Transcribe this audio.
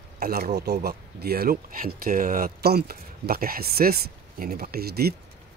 على الرطوبة ديالو، حيت الطعم باقي حساس، يعني باقي جديد.